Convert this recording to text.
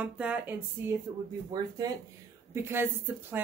That and see if it would be worth it, because it's a plant.